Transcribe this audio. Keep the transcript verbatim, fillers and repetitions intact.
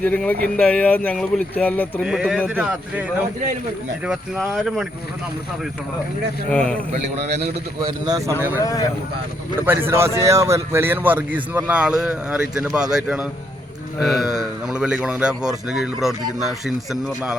സാഹചര്യങ്ങളൊക്കെ ഉണ്ടായാൽ ഞങ്ങൾ വിളിച്ചാൽ എത്രയും പെട്ടെന്ന് എത്തും. രാത്രിയിലും ഇരുപത്തിനാല് മണിക്കൂർ നമ്മൾ സർവീസ് ഉണ്ട്. വെള്ളിക്കുളങ്ങരയിൽ നിന്ന് ഇങ്ങോട്ട് വരുന്ന സമയം ഇവിടെ പരിസരവാസിയായ വെ- വെളിയൻ വർഗീസ് എന്ന് പറഞ്ഞ ആള് അറിയിച്ചതിന്റെ ഭാഗമായിട്ടാണ് നമ്മൾ വെള്ളിക്കുളങ്ങര ഫോറസ്റ്റിന്റെ കീഴിൽ പ്രവർത്തിക്കുന്ന ഷിൻസൺ എന്ന് പറഞ്ഞ ആളാണ്.